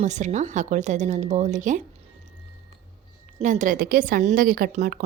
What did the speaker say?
ಮೊಸರನ್ನ ಹಾಕ್ಕೊಳ್ತಾ ಇದ್ದೀನಿ ಒಂದು ಬೌಲಿಗೆ. ನಂತರ ಇದಕ್ಕೆ ಸಣ್ಣದಾಗಿ ಕಟ್ ಮಾಡ್ಕೊಂಡು.